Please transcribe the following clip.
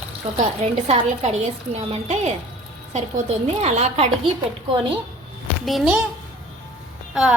ఒక 2 సార్లు కడిగేసుకున్నామంటే సరిపోతుంది. అలా కడిగి పెట్టుకొని దీన్ని.